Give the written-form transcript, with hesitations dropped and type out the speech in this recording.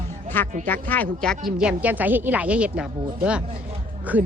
ทัก ฮู้จักทาย ฮู้จักยิ้มแย้มแจ่มใส เฮ็ดอีหล่าอย่าเฮ็ดหน้าบูดเด้อ ขึ้น